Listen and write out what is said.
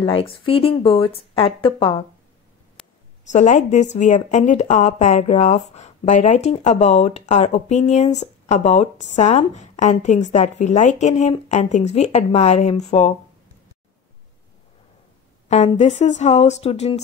Likes feeding birds at the park. So like this, we have ended our paragraph by writing about our opinions about Sam and things that we like in him and things we admire him for. And this is how, students,